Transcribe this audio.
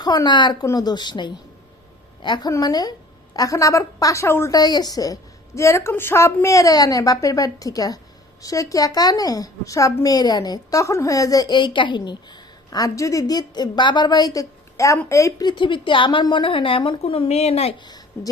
এখন আর কোনো দোষ নেই। এখন মানে এখন আবার পাশা উল্টায় গেছে, যে এরকম সব মেয়েরা আনে বাপের বাড়ি থেকে, সে কি একা আনে? সব মেয়েরা আনে, তখন হয়ে যায় এই কাহিনী। আর যদি বাবার বাড়িতে এই পৃথিবীতে আমার মনে হয় না এমন কোনো মেয়ে নাই।